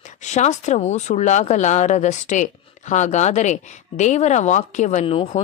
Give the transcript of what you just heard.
ಶಾಸ್ತ್ರವು ಸುಳ್ಳಾಗಲಾರದಷ್ಟೇ. ಹಾಗಾದರೆ ದೇವರ ವಾಕ್ಯವನ್ನು.